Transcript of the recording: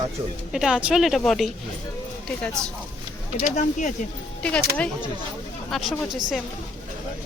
এটা আঁচল, এটা বডি। ঠিক আছে। এটার দাম কি আছে? ঠিক আছে ভাই, 825 সেম।